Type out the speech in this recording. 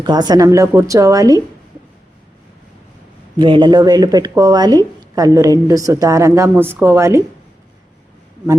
సుఖాసనంలో కూర్చోవాలి. వేళ్ళలో వేళ్ళు పెట్టుకోవాలి. కళ్ళు రెండు సుతారంగా మూసుకోవాలి. మన